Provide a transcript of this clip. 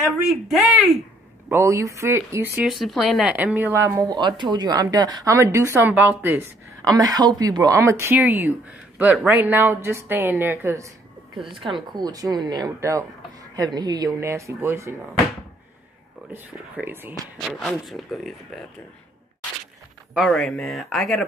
Every day. Bro, you seriously playing that Emuli Mobile? I told you, I'm done. I'm gonna do something about this. I'm gonna help you, bro. I'm gonna cure you. But right now, just stay in there, cause it's kind of cool with you in there without having to hear your nasty voice, you know. Bro, this fool crazy. I'm just gonna go use the bathroom. All right, man. I got a